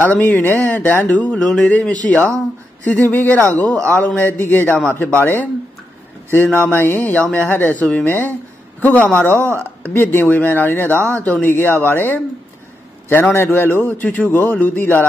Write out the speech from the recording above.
သားသမီးတွေနဲ့တန်းတူလုံလေသေးမရှိအောင်စီစဉ်ပေးခဲ့တာကိုအားလုံးလည်းသိခဲ့ကြမှာဖြစ်ပါတယ်။စေတနာမှန်ရင်ရောင်ပြန်ဟတ်တယ်ဆိုပေမဲ့အခုခါမှာတော့အပြစ်တင်ဝေဖန်တာတွေနဲ့သာကြုံနေခဲ့ရပါတယ်။ကျန်တော့နဲ့တွဲလို့ချူချူကိုလူသိလာတာ။